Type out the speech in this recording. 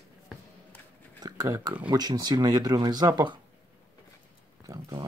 Такая очень сильно ядреный запах. Так, давай.